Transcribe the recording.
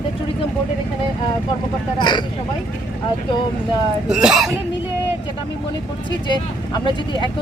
Tourism বোর্ডের এখানে কর্মকর্তারা আছে সবাই। তো সকলে মিলে যেটা আমি মনে করছি যে আমরা যদি।